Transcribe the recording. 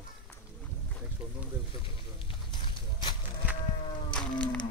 Next ಒಂದೊಂದೇ.